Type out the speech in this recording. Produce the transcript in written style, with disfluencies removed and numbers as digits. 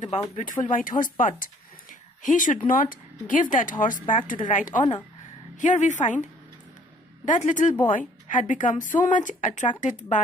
About beautiful white horse, but he should not give that horse back to the right owner. Here we find that little boy had become so much attracted by